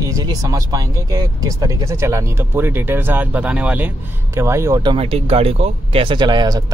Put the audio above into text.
Easily समझ पाएंगे कि किस तरीके से चलानी है। तो पूरी डिटेल से आज बताने वाले हैं कि भाई ऑटोमेटिक गाड़ी को कैसे चलाया जा सकता है।